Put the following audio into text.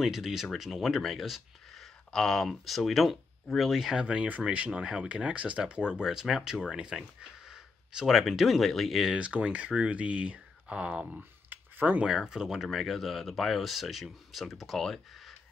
To these original WonderMegas. So we don't really have any information on how we can access that port, where it's mapped to or anything. So what I've been doing lately is going through the firmware for the WonderMega, the BIOS, as some people call it,